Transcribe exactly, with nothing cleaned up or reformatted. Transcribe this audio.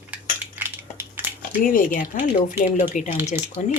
ఇవి వేగాక లో ఫ్లేమ్లోకి టర్న్ చేసుకొని.